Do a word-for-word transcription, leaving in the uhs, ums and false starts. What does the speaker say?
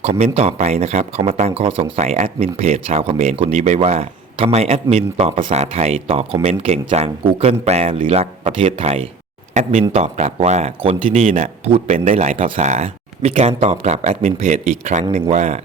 คอมเมนต์ต่อไปนะครับเขามาตั้งข้อสงสัยแอดมินเพจชาวเขมรคนนี้ไว้ว่าทำไมแอดมินตอบภาษาไทยตอบคอมเมนต์เก่งจัง Google แปลหรือรักประเทศไทย แอดมินตอบกลับว่าคนที่นี่น่ะพูดเป็นได้หลายภาษา มีการตอบกลับแอดมินเพจอีกครั้งหนึ่งว่า